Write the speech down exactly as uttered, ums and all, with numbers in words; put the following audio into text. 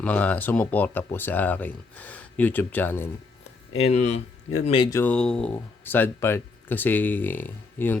Mga sumuporta po sa aking YouTube channel. And yun, medyo sad part kasi yung